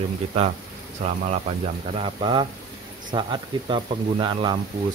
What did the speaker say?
kita selama 8 jam. Karena apa? Saat kita penggunaan lampu